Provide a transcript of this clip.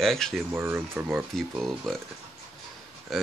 Actually have more room for more people, but.